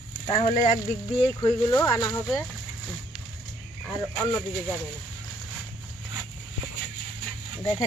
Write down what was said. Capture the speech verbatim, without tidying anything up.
তাহলে একদিক দিয়েই খইগুলো আনা হবে, আর অন্যদিকে যাবে না। দেখেন।